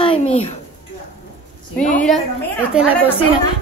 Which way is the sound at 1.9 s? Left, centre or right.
Centre.